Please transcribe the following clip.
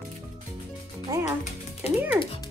Leia, come here.